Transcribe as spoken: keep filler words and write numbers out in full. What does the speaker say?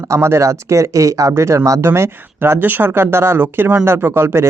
আমাদের আজকের এই আপডেটের মাধ্যমে রাজ্য সরকার দ্বারা লক্ষ্মীর ভাণ্ডার প্রকল্পের।